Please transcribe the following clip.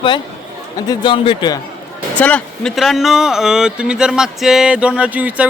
आहे आणि तिथे जाऊन भेटूया. चला मित्रांनो, तुम्ही जर मागचे 2024चा.